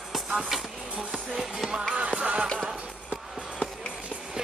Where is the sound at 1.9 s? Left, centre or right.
Right.